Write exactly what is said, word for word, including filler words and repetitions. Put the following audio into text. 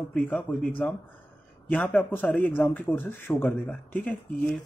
Pre का कोई भी एग्जाम, यहाँ पे आपको सारे एग्जाम के कोर्सेज शो कर देगा, ठीक है। ये।